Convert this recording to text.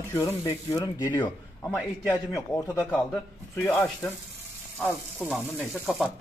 Açıyorum, bekliyorum, geliyor. Ama ihtiyacım yok. Ortada kaldı. Suyu açtım. Az kullandım. Neyse, kapattım.